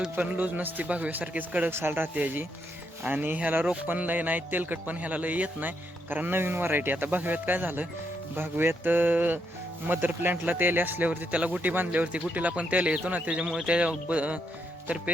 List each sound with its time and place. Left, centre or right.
0.2 s a man's voice: right
1.7 s speech: right
2.1 s a man's voice: right
11.6 s a man's voice: right
11.9 s speech: right